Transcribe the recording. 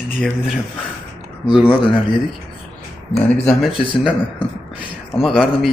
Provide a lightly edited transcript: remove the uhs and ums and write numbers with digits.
Diyebilirim. Zurna döner yedik. Yani bir zahmet yesin değil mi? Ama karnım.